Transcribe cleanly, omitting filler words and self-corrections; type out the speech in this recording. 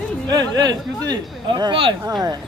Ei, ei, escuta aí. Rapaz.